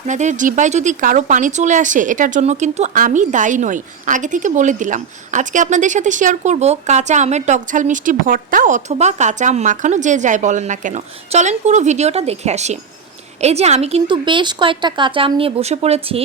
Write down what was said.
আপনাদের জিহ্বায় যদি কারো পানি চলে আসে, এটার জন্য কিন্তু আমি দায়ী নই, আগে থেকে বলে দিলাম। আজকে আপনাদের সাথে শেয়ার করব কাঁচা আমের টকঝাল মিষ্টি ভর্তা অথবা কাঁচা আম মাখানো, যে যাই বলেন না কেন। চলেন পুরো ভিডিওটা দেখে আসি। এই যে আমি কিন্তু বেশ কয়েকটা কাঁচা আম নিয়ে বসে পড়েছি।